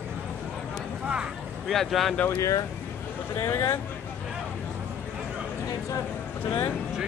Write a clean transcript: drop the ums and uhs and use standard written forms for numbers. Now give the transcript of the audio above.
We got John Doe here. What's your name again? What's your name, sir? What's your name?